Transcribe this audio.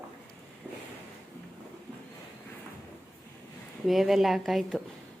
ಮೇವೆಲ್ಲ ಹಾಕಾಯಿತು.